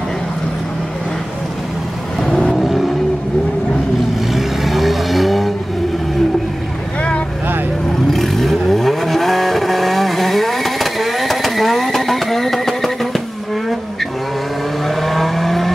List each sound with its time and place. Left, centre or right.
2.1 s vehicle: centre
2.6 s vehicle: centre
4.3 s vehicle: centre
7.0 s boat: left
8.1 s vehicle: centre
14.9 s vehicle: centre